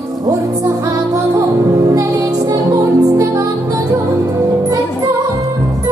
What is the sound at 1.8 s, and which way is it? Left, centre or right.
Music, right.